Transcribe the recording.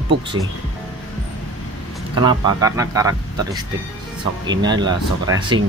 Empuk sih. Kenapa? Karena karakteristik shock ini adalah shock racing.